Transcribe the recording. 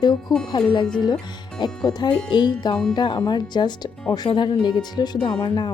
খুব ভালো লাগছিল। এক কথায় এই গাউনটা আমার জাস্ট অসাধারণ লেগেছিলো, শুধু আমার না।